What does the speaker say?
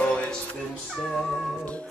It's been said.